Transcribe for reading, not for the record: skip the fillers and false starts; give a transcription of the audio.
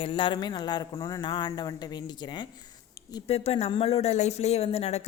எல்லாருமே நல்லா இருக்கணும்னு நான் ஆண்டவன்ட்ட வேண்டிக்கிறேன். இப்போ நம்மளோட லைஃப்லேயே வந்து நடக்கிற.